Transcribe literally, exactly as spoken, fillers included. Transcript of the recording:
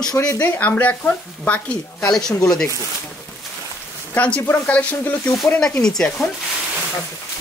সরিয়ে দেই, আমরা এখন বাকি কালেকশনগুলো দেখব। কাঞ্চিপুরম কালেকশনগুলো কি উপরে নাকি নিচে এখন?